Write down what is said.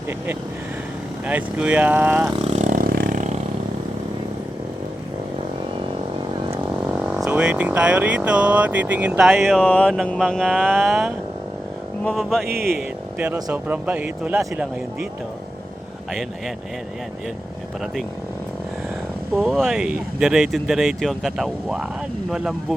Nice, kuya. So waiting tayo rito, titingin tayo ng mga mababait. Pero sobrang bait, wala sila ngayon dito. Ayan, ayan, ayan, ayan, ayan, may parating. Uy, diretso-diretso ang katawan. Walang